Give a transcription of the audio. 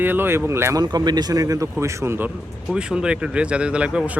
Yellow এবং lemon কম্বিনেশনের কিন্তু খুবই সুন্দর, খুবই সুন্দর একটা ড্রেস। যাদের যাদের লাগবে অবশ্যই।